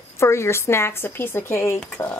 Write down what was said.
For your snacks, a piece of cake.